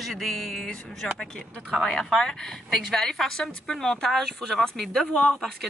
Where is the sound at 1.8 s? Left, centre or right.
Centre.